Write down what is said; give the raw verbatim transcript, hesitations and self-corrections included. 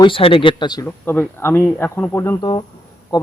ওই সাইডে গেটটা ছিল। তবে আমি এখনও পর্যন্ত।